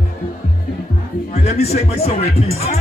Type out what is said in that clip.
All right, let me sing my song in peace.